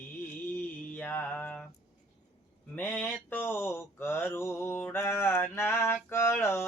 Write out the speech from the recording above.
મેં તો કરુણાના કળ.